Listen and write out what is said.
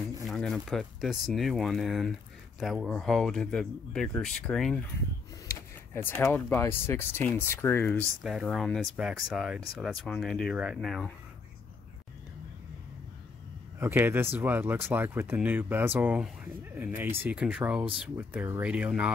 And I'm going to put this new one in that will hold the bigger screen. It's held by 16 screws that are on this back side, so that's what I'm going to do right now. Okay, this is what it looks like with the new bezel and AC controls with their radio knob.